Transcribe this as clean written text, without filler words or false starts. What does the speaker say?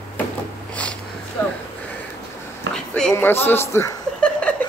So, There go my sister.